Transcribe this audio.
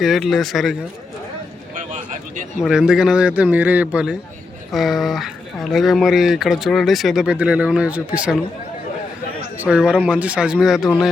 వేయట్లేదు సరిగా. మరి ఎందుకనేది అయితే మీరే చెప్పాలి. అలాగే మరి ఇక్కడ చూడండి, సేద పెద్దలు ఎలా ఉన్నాయో చూపిస్తాను. సో ఈ వారం మంచి సైజ్ మీద అయితే ఉన్నాయి.